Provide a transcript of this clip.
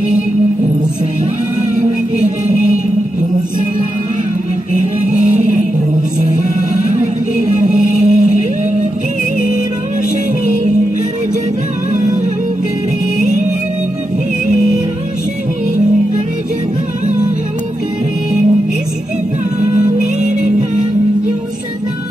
तू सलामत रहे, तू सलामत रहे, तू सलामत रहे। इल्म की रोशनी हर जगह हम करें, इल्म की रोशनी हर जगह हम करें, इसकी तामीर का यूं सदा।